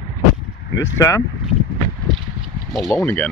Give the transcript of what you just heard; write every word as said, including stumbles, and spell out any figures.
And this time, I'm alone again.